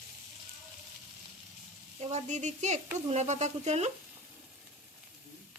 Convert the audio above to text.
এবার দিয়ে দিচ্ছি একটু ধনে পাতা কুচানো।